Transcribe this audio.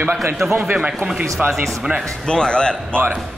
Bem bacana. Então vamos ver, Mike, como que eles fazem esses bonecos? Vamos lá, galera. Bora.